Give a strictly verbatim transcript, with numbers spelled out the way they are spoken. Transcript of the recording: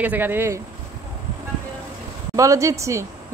গেছে গাড়ি। বলো জিতছি।